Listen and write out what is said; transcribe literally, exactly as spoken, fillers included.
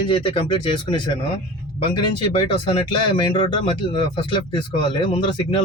అయితే complete చేసుకునేసాను. Bunk నుంచి బయట వస్తానట్లే మెయిన్ రోడ్ మధ్య ఫస్ట్ లెఫ్ట్ తీసుకోవాలి. ముందర సిగ్నల్.